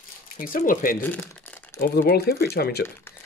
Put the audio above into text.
A similar pendant of the World Heavyweight Championship.